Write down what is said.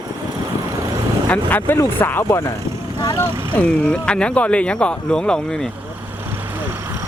อันเป็นลูกสาวบ่น่ะ อันหยังก่อนเลขหยังก่อนหลวงเรานี่